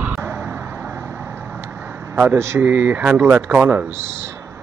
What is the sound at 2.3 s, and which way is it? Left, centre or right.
Speech, right.